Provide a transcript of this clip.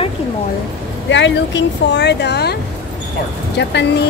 Marquee Mall. We are looking for the Japanese.